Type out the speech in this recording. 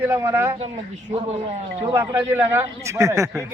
दिला मला? शुभ आकडा दिला का? बरं आहे, ठीक.